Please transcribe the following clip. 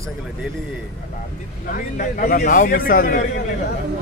Daily. ನಾವು miss ಆದ್ವಿ.